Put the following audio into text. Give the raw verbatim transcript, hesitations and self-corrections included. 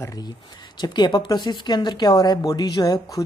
कर रही है। जबकि एपोप्टोसिस के अंदर क्या हो रहा है, बॉडी जो है खुद।